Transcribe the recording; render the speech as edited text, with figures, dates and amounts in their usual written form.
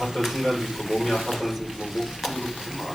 아팠던 순간도 있고 몸이 아팠던 순간도 있고 목도 그렇고 막.